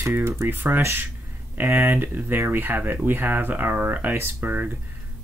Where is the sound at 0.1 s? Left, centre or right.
Right.